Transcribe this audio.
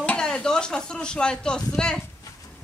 Oluja je došla, srušila je to sve.